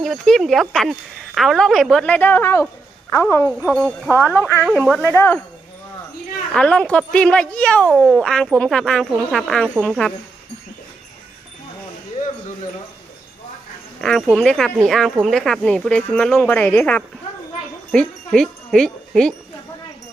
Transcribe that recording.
อยู่ทีมเดียวกัน เอาลงให้เบิดเลยเด้อเฮาเอาของขอลงอ่างให้หมดเลยเด้อ เอาลงครบทีมเลยเยี่ยวอ่างผมครับอ่างผมครับอ่างผมครับ อ่างผมเด้อครับ นี่อ่างผมเด้อครับ นี่ผู้ใดสิมาลงบ่ได้เด้อครับ เฮ้ยเฮ้ยเฮ้ยเฮ้ย